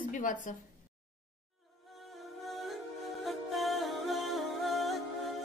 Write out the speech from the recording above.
Сбиваться.